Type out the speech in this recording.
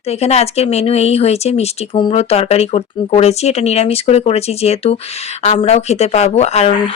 তো এখানে আজকের মেনু এই হয়েছে, মিষ্টি কুমড়োর তরকারি করেছি। এটা নিরামিষ করে করেছি, যেহেতু আমরাও খেতে পারবো আর।